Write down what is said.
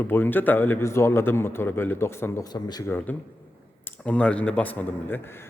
Boyunca da öyle bir zorladım motoru, böyle 90-95'i gördüm. Onun haricinde basmadım bile.